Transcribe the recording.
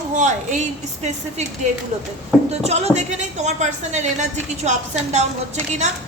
হয় এই স্পেসিফিক ডেগুলোতে। তো চলো দেখে নেই তোমার পার্সনের এনার্জি কিছু ups and down হচ্ছে কি না।